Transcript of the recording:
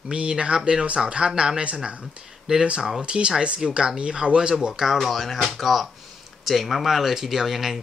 มีนะครับไดโนเสาร์ธาตุน้ำในสนามไดโนเสาร์ที่ใช้ skill การ์ดนี้ power จะบวก 900 นะครับ ก็ เจ๋งมาก ๆ เลยทีเดียวยังไง